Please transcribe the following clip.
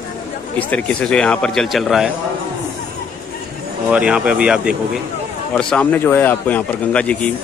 किस तरीके से जो यहाँ पर जल चल रहा है। और यहाँ पे अभी आप देखोगे और सामने जो है आपको यहाँ पर गंगा जी की।